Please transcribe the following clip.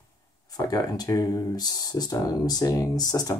If I go into system settings, system.